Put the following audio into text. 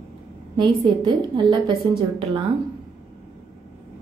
நெய் சேர்த்து நல்லா பிசைஞ்சு விட்டுடலாம்.